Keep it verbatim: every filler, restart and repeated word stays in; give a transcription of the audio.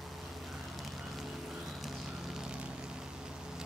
(no speech)